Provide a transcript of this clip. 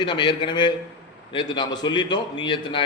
நம்ம ஏற்கனவே நேற்று நாம சொல்லிட்டோம். நீயத்துனா.